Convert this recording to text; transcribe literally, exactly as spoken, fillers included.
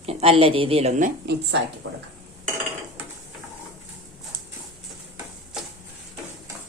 നല്ല രീതിയിലൊന്ന് മിക്സാക്കി കൊടുക്കാം.